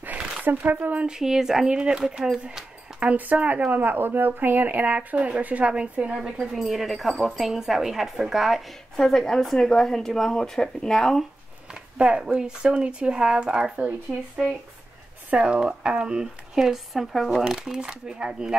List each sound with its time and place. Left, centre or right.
0.4 s speech: right
1.0 s speech: centre
1.7 s speech: centre
3.0 s speech: right
6.1 s speech: centre
8.9 s speech: centre
12.0 s speech: right